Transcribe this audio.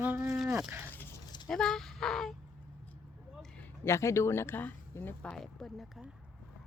มาก บ๊ายบาย อยากให้ดูนะคะ อยู่ในป่าแอปเปิลนะคะ